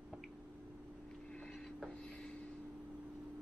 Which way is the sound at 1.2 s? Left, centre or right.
Centre.